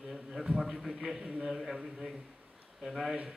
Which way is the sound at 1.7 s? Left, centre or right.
Centre.